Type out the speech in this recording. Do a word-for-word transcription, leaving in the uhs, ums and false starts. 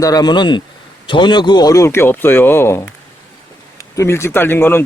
다라면은 전혀 그 어려울 게 없어요. 좀 일찍 달린 거는.